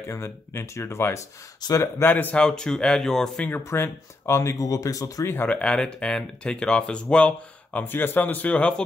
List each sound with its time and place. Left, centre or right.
0.1 s speech: left
2.0 s speech: left
2.3 s speech: centre
3.4 s speech: left
5.3 s speech: left
5.6 s speech: centre